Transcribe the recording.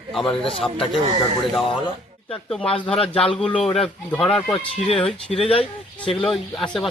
আমার এটা সাপটাকে উদ্ধার করে দেওয়া হলো। তো মাছ ধরার জালগুলো ওরা ধরার পর ছিঁড়ে যায়, সেগুলো আশেপাশে।